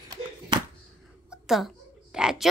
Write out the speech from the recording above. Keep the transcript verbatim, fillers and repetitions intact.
What the? That